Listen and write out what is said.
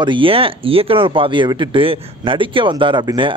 அவர் ஏன் இயக்குனர் பாதையை விட்டுட்டு நடிக்க வந்தார் அப்படின்னு.